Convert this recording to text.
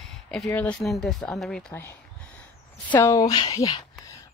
If you're listening to this on the replay. So, yeah.